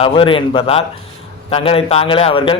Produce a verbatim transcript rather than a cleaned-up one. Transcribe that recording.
தவறு என்பதால் தங்களை தாங்களே அவர்கள்.